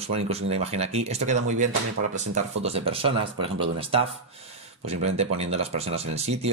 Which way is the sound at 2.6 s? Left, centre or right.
Centre.